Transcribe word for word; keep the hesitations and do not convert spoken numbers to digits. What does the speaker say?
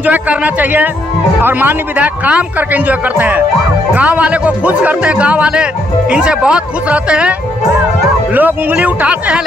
Enjoy करना चाहिए और माननीय विधायक काम करके एंजॉय करते हैं, गांव वाले को खुश करते हैं, गांव वाले इनसे बहुत खुश रहते हैं। लोग उंगली उठाते हैं।